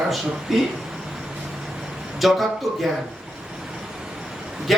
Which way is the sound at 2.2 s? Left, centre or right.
Centre.